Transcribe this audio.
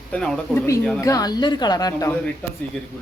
Return അവിടെ ഇത് pink നല്ലൊരു കളറാട്ടോ. നമ്മൾ റിട്ടേൺ സ്വീകരിക്കൂല.